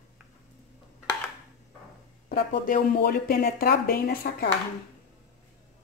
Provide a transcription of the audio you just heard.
Pra poder o molho penetrar bem nessa carne.